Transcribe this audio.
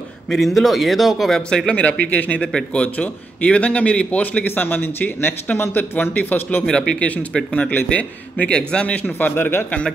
మీరు ఇందులో ఏదో ఒక వెబ్సైట్లో మీరు అప్లికేషన్ అయితే పెట్టుకోవచ్చు. ఈ విధంగా మీరు ఈ పోస్టులకి సంబంధించి నెక్స్ట్ మంత్ 21లో మీరు అప్లికేషన్స్ పెట్టుకున్నట్లయితే మీకు ఎగ్జామినేషన్ ఫర్దర్గా కండక్ట్.